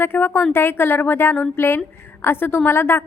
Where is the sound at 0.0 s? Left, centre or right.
Left.